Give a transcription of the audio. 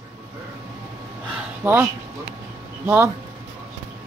Mom? Mom?